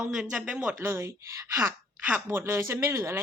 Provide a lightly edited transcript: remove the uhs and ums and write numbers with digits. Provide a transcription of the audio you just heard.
เงินฉันไปหมดเลย หักหมดเลยฉันไม่เหลืออะไร